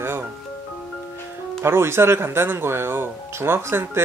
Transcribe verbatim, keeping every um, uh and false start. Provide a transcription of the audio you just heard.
바로 이사를 간다는 거예요. 중학생 때.